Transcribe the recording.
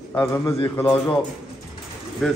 Evimiz yıkılacak.